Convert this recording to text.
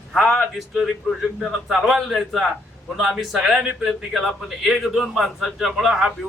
हा distillery project त्यांना चालवायला द्यायचा म्हणून आम्ही सगळ्यांनी प्रयत्न केला, पण एक दोन माणसांच्यामुळं हा.